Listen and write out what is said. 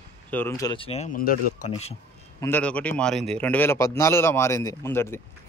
Showrooms వచ్చినాయి. ముందటిది ఒక్క నిమిషం, ముందటిది ఒకటి మారింది, 2014లో మారింది ముందటిది.